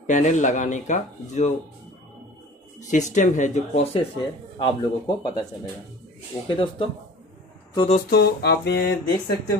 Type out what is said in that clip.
Panel लगाने का जो सिस्टम है, जो प्रोसेस है, आप लोगों को पता चलेगा। ओके दोस्तों, तो दोस्तों आप ये देख सकते।